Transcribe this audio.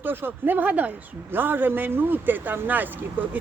То, що Не вгадаєш. Даже минути там наскільки, і.